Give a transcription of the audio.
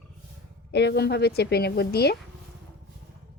এরকমভাবে চেপে নেব দিয়ে।